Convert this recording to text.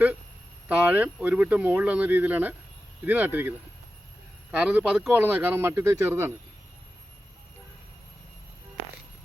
താഴെയും ഒരു വിട്ട് മുകളിലെന്ന രീതിയിലാണ് ഇതിന് നട്ടിരിക്കുന്നത്. കാരണം ഇത് പതുക്കെ വളർന്നത്, കാരണം മട്ടിത്തൈ ചെറുതാണ്.